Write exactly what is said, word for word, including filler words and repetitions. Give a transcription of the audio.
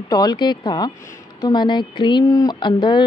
Toll cake था तो मैंने क्रीम अंदर।